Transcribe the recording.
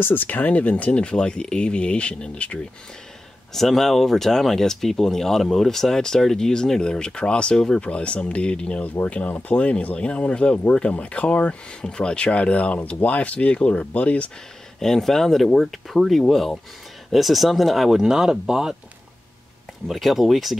This is kind of intended for like the aviation industry. Somehow over time, I guess people in the automotive side started using it. There was a crossover. Probably some dude, you know, was working on a plane. He's like, you know, I wonder if that would work on my car. And probably tried it out on his wife's vehicle or a buddy's and found that it worked pretty well. This is something I would not have bought, but a couple of weeks ago,